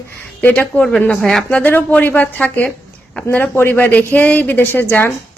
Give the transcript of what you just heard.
তো এটা করবেন না ভাই, আপনাদেরও পরিবার থাকে, আপনারা পরিবার রেখেই বিদেশে যান।